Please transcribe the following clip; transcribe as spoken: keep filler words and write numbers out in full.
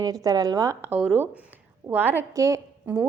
ಇರ್ತಾರಲ್ವ, ಅವರು ವಾರಕ್ಕೆ ಮೂರು.